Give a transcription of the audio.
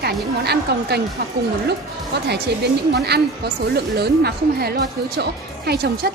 Cả những món ăn cồng kềnh hoặc cùng một lúc, có thể chế biến những món ăn có số lượng lớn mà không hề lo thiếu chỗ hay chồng chất.